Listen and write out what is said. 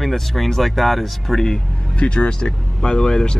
Having the screens like that is pretty futuristic. By the way, there's